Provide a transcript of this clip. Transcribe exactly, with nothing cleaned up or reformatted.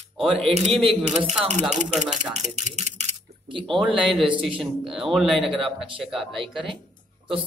और L D A में एक व्यवस्था हम लागू करना चाहते थे कि online registration, online अगर आप नक्शे का अप्लाई करें तो।